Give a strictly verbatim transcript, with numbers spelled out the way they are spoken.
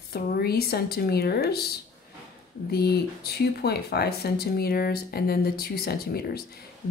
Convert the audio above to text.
three centimeters, the two point five centimeters, and then the two centimeters.